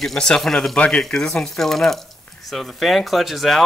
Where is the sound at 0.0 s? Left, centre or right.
Centre.